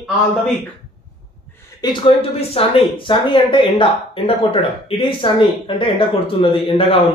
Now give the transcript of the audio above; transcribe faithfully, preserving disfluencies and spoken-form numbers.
All the week. It's going to be sunny. Sunny అంటే ఎండ, ఎండ కొట్టడం. It is sunny అంటే ఎండ కొడుతున్నది, ఎండగా ఉంది.